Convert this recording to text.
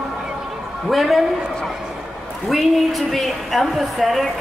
Women, we need to be empathetic.